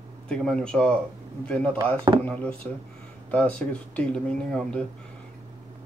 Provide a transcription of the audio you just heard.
Det kan man jo så vende og dreje, som man har lyst til. Der er sikkert delte meninger om det.